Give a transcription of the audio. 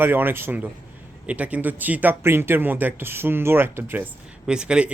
অনেক সুন্দর। এটা কিন্তু চিতা প্রিন্টের মধ্যে একটা সুন্দর একটা ড্রেস বেসিক্যালি।